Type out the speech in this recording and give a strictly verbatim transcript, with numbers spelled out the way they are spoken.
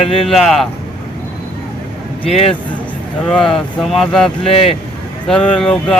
रॅलीला जे सर्व समाजातले सर्व लोक.